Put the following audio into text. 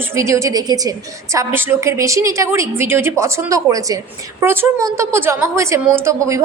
ভিডিওটি দেখেছেন। 26 লক্ষের বেশি নেটাগরিক ভিডিওটি পছন্দ করেছেন। প্রচুর মন্তব্য জমা হয়েছে মন্তব্য বিভাগ।